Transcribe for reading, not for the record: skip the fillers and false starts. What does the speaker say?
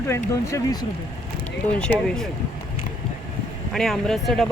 220 रुपये. 220. आणि आमरसचा डबा?